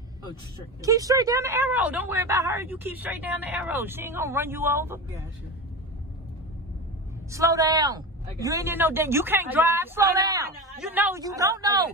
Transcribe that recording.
Oh, straight. Keep straight down the arrow. Don't worry about her. You keep straight down the arrow. She ain't going to run you over. Gotcha. Slow down. You ain't in no damn. You can't drive. Slow down. You know you don't know.